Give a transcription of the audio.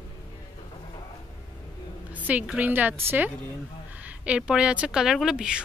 Sea green যাচ্ছে। এরপরে আছে কালারগুলো।